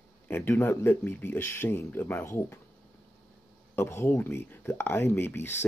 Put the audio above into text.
And do not let me be ashamed of my hope. Uphold me that I may be